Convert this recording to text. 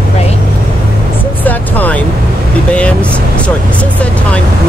Right. Since that time,